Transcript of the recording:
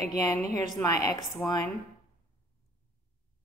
Again, here's my X1.